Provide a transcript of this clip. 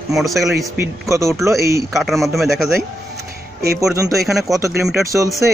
মোটরসাইকেলের স্পিড কত উঠলো এই কাটার মাধ্যমে দেখা যায়। এই পর্যন্ত এখানে কত কিলোমিটার চলছে।